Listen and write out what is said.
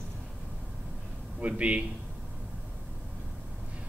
Would be.